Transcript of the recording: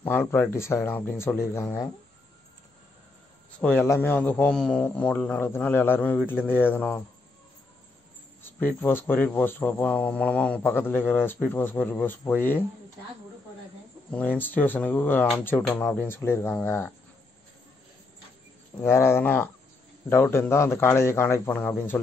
Mall practice ஆகிடும் அப்படின்னு சொல்லியிருக்காங்க. ஸோ எல்லாமே வந்து ஹோம் மோடில் நடக்கிறதுனால எல்லாருமே வீட்டிலேருந்தே எழுதணும். Speed post, courier post மூலமாக உங்கள் பக்கத்தில் இருக்கிற speed post, courier post போய் உங்கள் இன்ஸ்டிடியூஷனுக்கு அமுச்சு விட்டணும் அப்படின்னு சொல்லியிருக்காங்க. வேறு எதனா டவுட் இருந்தால் அந்த காலேஜை கான்டாக்ட் பண்ணுங்கள் அப்படின்னு சொல்லி.